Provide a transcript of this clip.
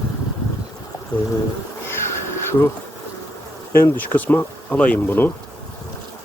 Şu en dış kısma alayım bunu.